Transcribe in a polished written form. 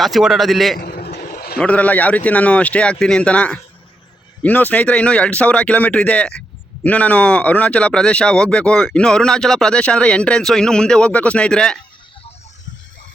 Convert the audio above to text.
ಜಾಸ್ತಿ ಓಡಾಡೋದಿಲ್ಲಿ. ನೋಡಿದ್ರಲ್ಲ ಯಾವ ರೀತಿ ನಾನು ಸ್ಟೇ ಆಗ್ತೀನಿ ಅಂತನ. ಇನ್ನೂ ಸ್ನೇಹಿತರೆ, ಇನ್ನೂ 2000 ಕಿಲೋಮೀಟ್ರ್ ಇದೆ. ಇನ್ನೂ ನಾನು ಅರುಣಾಚಲ ಪ್ರದೇಶ ಹೋಗಬೇಕು. ಇನ್ನು ಅರುಣಾಚಲ ಪ್ರದೇಶ ಅಂದರೆ ಎಂಟ್ರೆನ್ಸು, ಇನ್ನೂ ಮುಂದೆ ಹೋಗಬೇಕು ಸ್ನೇಹಿತರೆ.